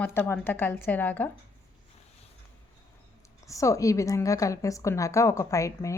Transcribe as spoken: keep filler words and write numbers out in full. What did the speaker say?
మొత్తం అంతా కలిసేలాగా. సో ఈ విధంగా కలిపేసుకున్నాక ఒక ఫైవ్ మినిట్స్.